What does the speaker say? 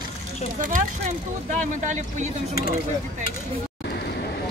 Завершуємо тут, да, ми далі поїдемо вже до дітей.